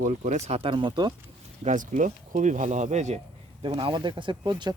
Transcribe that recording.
গোল করে ছাতার মতো গাছগুলো খুবই ভালো হবে। এই যে দেখুন, আমাদের কাছে পর্যাপ্ত।